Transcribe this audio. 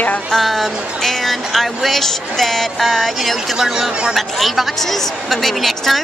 And I wish that, you know, you could learn a little more about the Avoxes, but maybe next time.